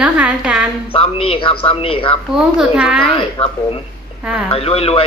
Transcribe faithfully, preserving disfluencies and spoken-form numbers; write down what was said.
นาะค่ะอาจารย์ ซ้ำนี่ครับซ้ำนี่ครับ โค้งสุดท้าย ครับผม ค่ะ ไปรวยๆ